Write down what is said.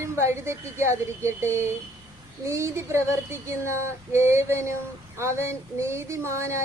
വഴിതെറ്റിക്കാതിരിക്കട്ടെ. നീതി പ്രവർത്തിക്കുന്ന ഏവനും അവൻ നീതിമാനായി.